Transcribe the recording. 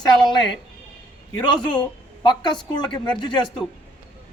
పాఠశాలల్ని ఈరోజు పక్క స్కూళ్ళకి మెర్జ్ చేస్తూ.